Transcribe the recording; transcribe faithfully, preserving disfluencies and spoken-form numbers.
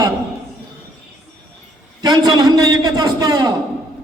त्यांचं म्हणणं एकच असतं.